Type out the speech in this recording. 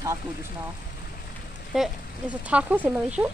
Taco just now. There's a tacos in Malaysia?